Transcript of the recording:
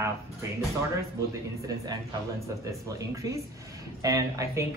Brain disorders, both the incidence and prevalence of this will increase. And I think